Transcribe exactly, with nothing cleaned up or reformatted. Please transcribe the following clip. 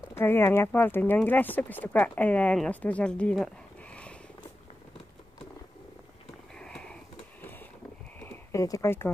Quella è la mia porta, il mio ingresso, questo qua è il nostro giardino. Vedete qualcosa?